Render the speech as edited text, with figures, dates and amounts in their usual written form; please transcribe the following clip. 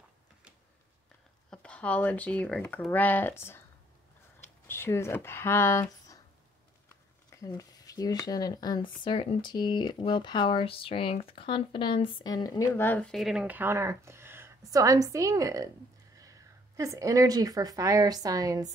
Apology, regret, choose a path, confusion and uncertainty, willpower, strength, confidence, and new love, fated encounter. So I'm seeing this energy for fire signs.